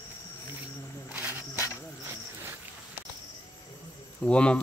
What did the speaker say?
ஓமம்.